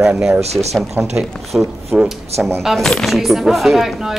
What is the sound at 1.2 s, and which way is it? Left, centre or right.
Speech, right.